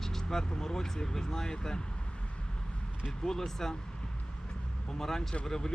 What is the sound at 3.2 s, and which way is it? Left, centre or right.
Speech, centre.